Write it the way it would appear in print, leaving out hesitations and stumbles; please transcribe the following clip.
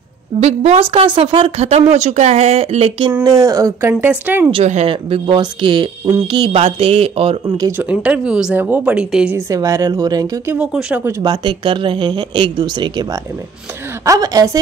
Big boss का सफ़र ख़त्म हो चुका है, लेकिन कंटेस्टेंट जो हैं बिग बॉस के, उनकी बातें और उनके जो इंटरव्यूज़ हैं वो बड़ी तेज़ी से वायरल हो रहे हैं, क्योंकि वो कुछ ना कुछ बातें कर रहे हैं एक दूसरे के बारे में। अब ऐसे।